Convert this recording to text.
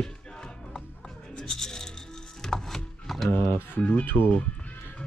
فلوت و.